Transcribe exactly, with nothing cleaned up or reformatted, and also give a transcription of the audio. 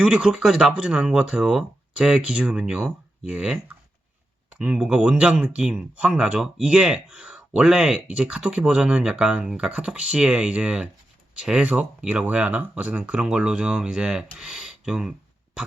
비율이 그렇게까지 나쁘진 않은 것 같아요. 제 기준으로는요. 예. 음, 뭔가 원작 느낌 확 나죠. 이게 원래 이제 카토키 버전은 약간, 그러니까 카토키 씨의 이제 재해석이라고 해야 하나? 어쨌든 그런 걸로 좀 이제 좀.